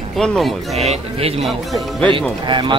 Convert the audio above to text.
কোন momo? Veg momo. Veg momo. হ্যাঁ।